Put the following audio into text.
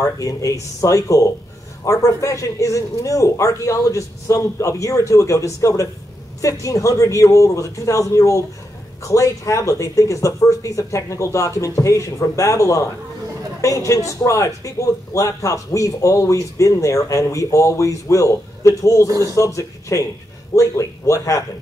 In a cycle. Our profession isn't new. Archaeologists a year or two ago discovered a 1,500-year-old, or was it 2,000-year-old clay tablet they think is the first piece of technical documentation from Babylon. Ancient scribes, people with laptops, we've always been there and we always will. The tools and the subject change. Lately, what happened?